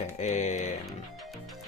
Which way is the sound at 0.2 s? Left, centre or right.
Left.